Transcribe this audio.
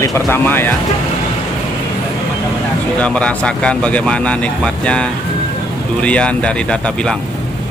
Hari pertama ya, sudah merasakan bagaimana nikmatnya durian dari Data Bilang.